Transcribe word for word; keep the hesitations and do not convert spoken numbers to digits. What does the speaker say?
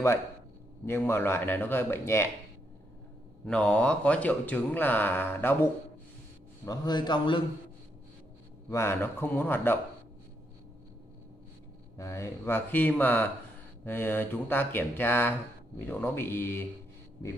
Bệnh, nhưng mà loại này nó gây bệnh nhẹ. Nó có triệu chứng là đau bụng, nó hơi cong lưng và nó không muốn hoạt động. Đấy, và khi mà chúng ta kiểm tra, ví dụ nó bị bị.